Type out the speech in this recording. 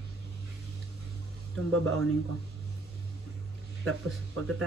Itong babaunin ko. Tapos pagkatapos